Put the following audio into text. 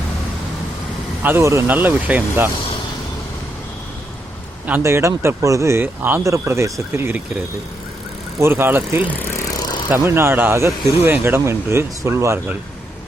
அது ஒரு நல்ல விஷயம்தான். அந்த இடம் தற்பொழுது ஆந்திர பிரதேசத்தில் இருக்கிறது. ஒரு காலத்தில் தமிழ்நாடாக திருவேங்கடம் என்று சொல்வார்கள்.